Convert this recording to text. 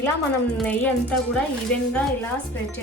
ఇలా మనం నెయ్యి అంతా కూడా ఈవెన్గా ఇలా స్ప్రెడ్.